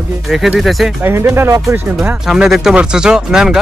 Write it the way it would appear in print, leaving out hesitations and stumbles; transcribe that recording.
রেখে দিতেছে। ভাই হ্যান্ডেলটা লক করিস কিন্তু। হ্যাঁ, সামনে দেখতে পাচ্ছ।